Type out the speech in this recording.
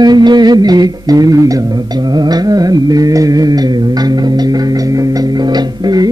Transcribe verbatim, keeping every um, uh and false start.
എനിക്കില്ല ബാലേ.